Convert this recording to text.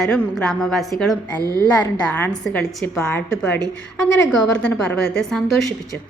ഗ്രാമവാസികളും എല്ലാവരും ഡാൻസ് കളിച്ച് പാട്ട് പാടി അങ്ങനെ ഗോവർദ്ധന പർവ്വതത്തെ സന്തോഷിപ്പിച്ചു.